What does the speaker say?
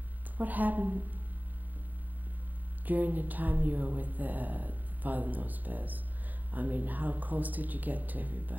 What happened during the time you were with Father Knows Best? I mean, how close did you get to everybody?